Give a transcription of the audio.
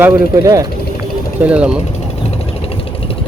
ঘোরাঘুরি করে চলে যাবো।